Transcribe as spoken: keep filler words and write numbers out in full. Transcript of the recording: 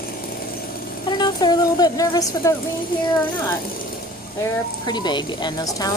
I don't know if they're a little bit nervous about me here or not. They're pretty big, and those talons.